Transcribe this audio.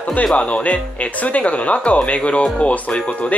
例えば通天閣の中を巡ろうコースということで、